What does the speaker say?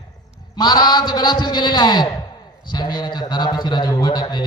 महाराज गडाशीच गेलेले आहेत. शामियानाच्या दारापाशी राजे उभे टाकलेले.